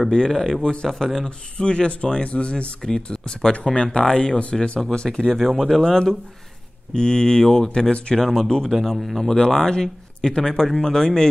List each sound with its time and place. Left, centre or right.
0.3 s speech: centre
0.6 s speech: left
0.8 s speech: centre
1.6 s speech: left
2.8 s speech: centre
4.7 s speech: centre
5.3 s speech: centre
8.9 s speech: centre
9.2 s speech: centre